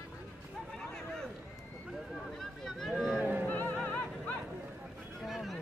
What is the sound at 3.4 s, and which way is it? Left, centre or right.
Music, left.